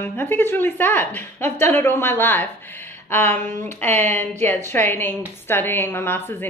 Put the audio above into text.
I think it's really sad. I've done it all my life. And yeah, training, studying my master's.